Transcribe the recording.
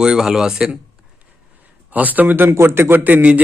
খুবই ভালো আছেন। হস্তমৈথুন করতে করতে নিজে।